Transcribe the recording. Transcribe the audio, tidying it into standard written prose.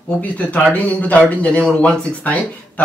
Rupees to 13 into 13 jani amar 169.